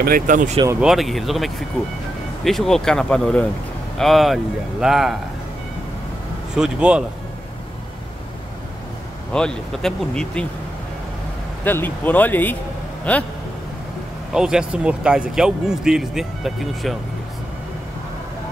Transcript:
A caminhonete tá no chão agora, guerreiros. Olha como é que ficou. Deixa eu colocar na panorâmica. Olha lá. Show de bola. Olha, ficou até bonito, hein? Até limpo. Olha aí. Hã? Olha os restos mortais aqui. Alguns deles, né? Tá aqui no chão, guerreiros.